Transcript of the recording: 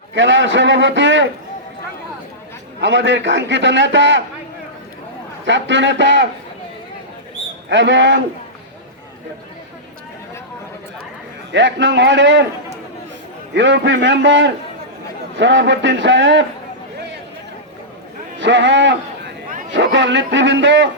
খেলার সভাপতি, আমাদের কাঙ্ক্ষিত নেতা, ছাত্র নেতা এবং ১ নং ওয়ার্ডের ইউপি মেম্বার শরাফুদ্দিন সাহেব সহ সকল নেতৃবৃন্দ।